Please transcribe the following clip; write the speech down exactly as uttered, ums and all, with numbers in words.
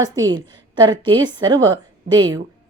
असतील तर ते सर्व देव.